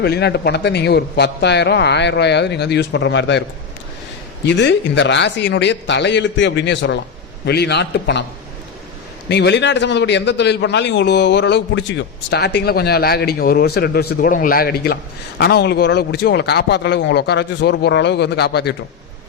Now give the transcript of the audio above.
வெளிநாட்டு பணத்தை நீங்கள் ஒரு 10,000 1000 ரூபாயாவது நீங்கள் வந்து யூஸ் பண்ணுற மாதிரி தான் இருக்கும். இது இந்த ராசியினுடைய தலையெழுத்து அப்படின்னே சொல்லலாம். வெளிநாட்டு பணம். நீங்கள் வெளிநாட்டு சம்மந்தப்பட்ட எந்த தொழில் பண்ணாலும் நீங்கள் ஓரளவுக்கு பிடிச்சிக்கும். ஸ்டார்டிங்கில் கொஞ்சம் லேக் அடிக்கும். ஒரு வருஷம் 2 வருஷத்துக்கு கூட உங்களுக்கு லேக் அடிக்கலாம். ஆனால் உங்களுக்கு ஓரளவுக்கு பிடிச்சி உங்களை காப்பாற்றுற அளவுக்கு, உங்களை உட்கார வச்சு சோறு போடுற அளவுக்கு வந்து காப்பாற்றி விட்டுரும்.